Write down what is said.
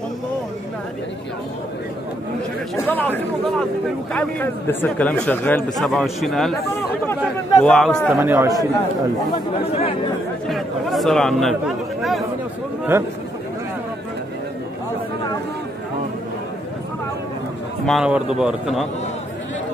والله العظيم والله العظيم. لسه الكلام شغال ب 27,000 وهو عاوز 28,000. الصلاة على النبي. ها؟ معنا برضه بقرتين اهو.